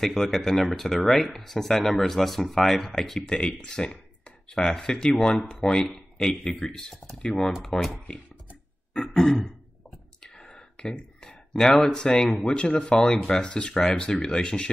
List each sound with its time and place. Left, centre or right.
0.0 s speech: centre
3.2 s speech: centre
8.9 s throat clearing: centre
10.5 s a sound: centre
12.4 s speech: centre